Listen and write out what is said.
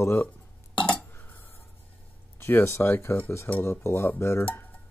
Up. GSI cup has held up a lot better.